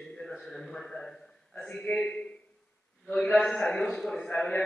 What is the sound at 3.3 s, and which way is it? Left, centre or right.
Speech, centre.